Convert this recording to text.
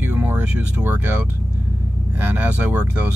Few more issues to work out, and as I work those